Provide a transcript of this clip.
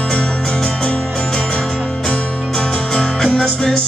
And that's been.